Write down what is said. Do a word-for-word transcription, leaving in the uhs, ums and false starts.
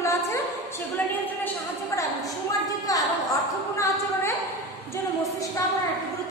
আছে সেগুলো নিয়ন্ত্রণে সাহায্য করে এবং সুমার্জিত এবং অর্থপূর্ণ আচরণের জন্য মস্তিষ্ক আবরণ একটি গুরুত্ব।